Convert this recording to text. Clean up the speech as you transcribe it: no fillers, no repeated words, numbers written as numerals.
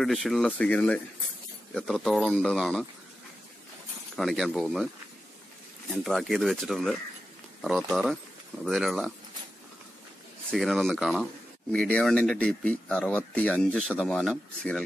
ഡിഷിലുള്ള signal എത്രത്തോളം ഉണ്ടെന്നാണ് കാണിക്കാൻ പോകുന്നത്. ഞാൻ ട്രാക്ക് ചെയ്ത് വെച്ചിട്ടുണ്ട് 66. അതിലുള്ള സിഗ്നലൊന്ന് കാണാം. മീഡിയ വണ്ണിന്റെ TP 65% signal.